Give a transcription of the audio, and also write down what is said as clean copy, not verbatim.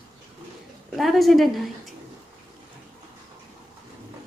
Lovers in the night.